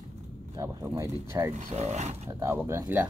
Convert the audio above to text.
Tapos pag may discharge, so tatawag lang sila.